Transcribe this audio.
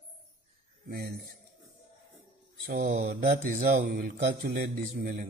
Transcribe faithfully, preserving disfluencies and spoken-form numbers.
Mils. So that is how we will calculate this milligram.